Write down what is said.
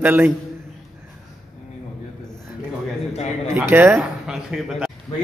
पहले ही। ठीक है।